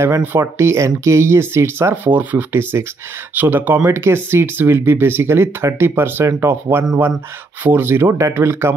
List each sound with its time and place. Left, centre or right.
0.2 s speech: right
0.6 s speech: right
2.0 s speech: right
3.8 s speech: right